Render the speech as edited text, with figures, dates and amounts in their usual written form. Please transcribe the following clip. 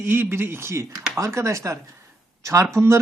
I, biri 2. Arkadaşlar çarpımları